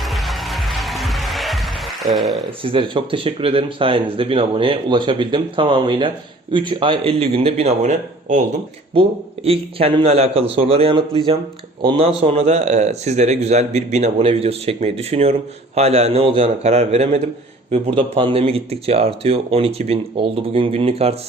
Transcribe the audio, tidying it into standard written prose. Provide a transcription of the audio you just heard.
Sizlere çok teşekkür ederim. Sayenizde 1000 aboneye ulaşabildim. Tamamıyla 3 ay 50 günde 1000 abone oldum. Bu ilk kendimle alakalı soruları yanıtlayacağım. Ondan sonra da sizlere güzel bir 1000 abone videosu çekmeyi düşünüyorum. Hala ne olacağına karar veremedim. Ve burada pandemi gittikçe artıyor. 12.000 oldu bugün günlük artısı.